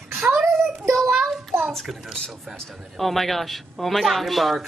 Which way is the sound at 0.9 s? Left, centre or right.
Centre.